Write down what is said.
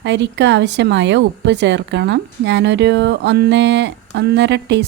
അരിക്ക് ആവശ്യമായ ഉപ്പ് ചേർക്കണം. ഞാനൊരു 1.5.